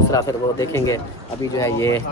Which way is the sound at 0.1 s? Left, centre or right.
Centre.